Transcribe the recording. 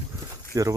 여러분.